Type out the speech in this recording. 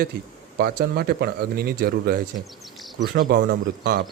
તેથી પાચન માટે પણ અગ્નિની જરૂર રહે છે. કૃષ્ણ ભાવનામૃતમાં.